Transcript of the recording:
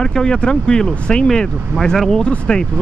Que eu ia tranquilo, sem medo, mas eram outros tempos.